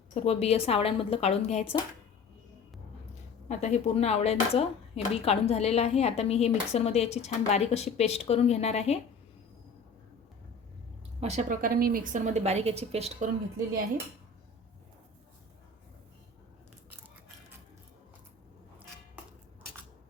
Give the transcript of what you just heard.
सर्व बी असं आवळ्यांमधलं काढून घ्यायचं. आता हे पूर्ण आवळ्यांचं हे बी काढून झालेलं आहे. आता मी हे मिक्सरमध्ये याची छान बारीक अशी पेस्ट करून घेणार आहे. अशा प्रकारे मी मिक्सरमध्ये बारीक याची पेस्ट करून घेतलेली आहे.